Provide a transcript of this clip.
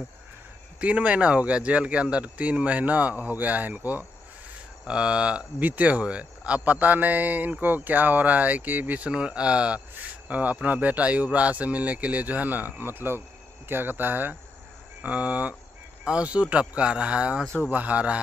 3 महीना हो गया जेल के अंदर, 3 महीना हो गया है इनको बीते हुए। अब पता नहीं इनको क्या हो रहा है कि विष्णु अपना बेटा युवराज से मिलने के लिए जो है ना, मतलब क्या कहता है, आंसू टपका रहा है, आंसू बहा रहा।